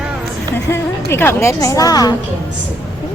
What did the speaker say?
มีของเล่นไหมล่ะ